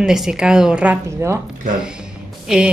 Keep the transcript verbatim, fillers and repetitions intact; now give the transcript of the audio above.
De secado rápido. Claro. Eh,